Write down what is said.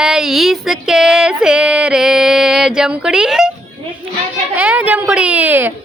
હિસકે છે રે જમકુડી, એ જમકુડી.